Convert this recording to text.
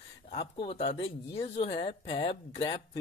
आपको बता दें ये जो है फैब ग्रैब।